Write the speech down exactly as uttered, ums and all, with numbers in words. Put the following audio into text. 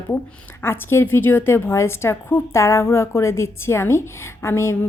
আজকের ভিডিওতে ভয়েসটা খুব তাড়াহুড়া করে দিচ্ছি আমি আমি।